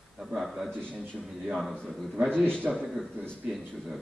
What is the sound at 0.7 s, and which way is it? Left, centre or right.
Speech, left.